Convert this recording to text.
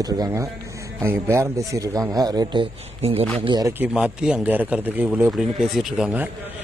இருக்காங்க. அவங்க பேரம் பேசிகிட்டு இருக்காங்க. ரேட்டு இங்கேருந்து அங்கே இறக்கி மாற்றி அங்கே இறக்கிறதுக்கு இவ்வளோ அப்படின்னு பேசிகிட்டு இருக்காங்க.